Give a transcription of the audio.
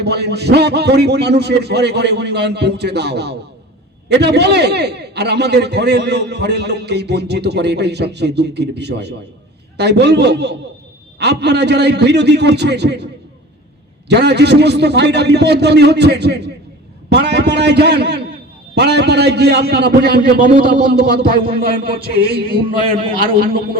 বলেন সব গরিব মানুষের ঘরে ঘরে উন্নয়ন পৌঁছে দাও, এটা বলে। আর আমাদের ঘরের লোক ঘরের লোককেই বঞ্চিত করে, এটাই সবচেয়ে দুঃখের বিষয়। তাই বলবো, আপনারা যারা এই বিরোধী করছেন, যারা যে সমস্ত ভাইরা বিপদগামী হচ্ছেন, পাড়ায় পাড়ায় যান, পাড়ায় পাড়ায় গিয়ে আপনারা বোঝান যে মমতা বন্দ্যোপাধ্যায় উন্নয়ন করছে, এই উন্নয়ন আর অন্য কোনো।